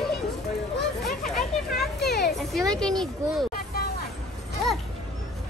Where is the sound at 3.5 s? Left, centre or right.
Left.